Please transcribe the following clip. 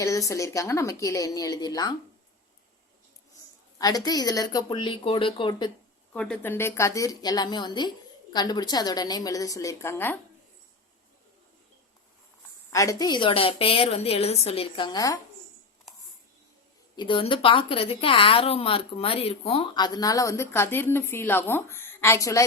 எழுத சொல்லியிருக்காங்க. நம்ம கீழே எண்ணி எழுதிடலாம். அடுத்து இதுல இருக்க புள்ளி, கோடு, கோட்டுத்துண்டு, கதிர் எல்லாமே வந்து கண்டுபிடிச்சு அதோட நேம் எழுத சொல்லியிருக்காங்க. அடுத்து இதோட பெயர் வந்து எழுத சொல்லியிருக்காங்க. இது வந்து பாக்குறதுக்கு ஆரோ மார்க் மாதிரி இருக்கும். அதனால வந்து கதிர்னு ஃபீல் ஆகும். ஆக்சுவலா.